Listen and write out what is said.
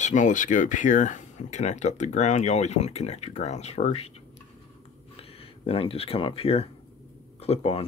Smelloscope here and connect up the ground. You always want to connect your grounds first. Then I can just come up here, clip on